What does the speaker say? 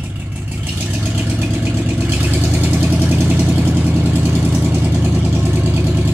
(no speech)